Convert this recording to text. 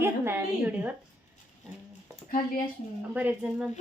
घेत नाही आम्ही व्हिडिओत. खाली अश्विनी. बरेच जण म्हणतात.